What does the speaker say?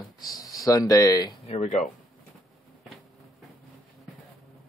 Sunday. Here we go.